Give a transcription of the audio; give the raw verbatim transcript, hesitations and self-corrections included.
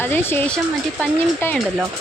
അതിനുശേഷം മറ്റേ പഞ്ഞിമിഠായി ഉണ്ടല്ലോ.